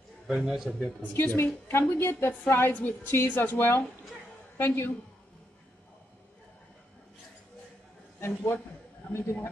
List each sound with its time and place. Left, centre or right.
0.3 s a man's voice: centre
0.7 s a man's voice: centre
1.1 s a woman's voice: left
9.1 s a woman's voice: left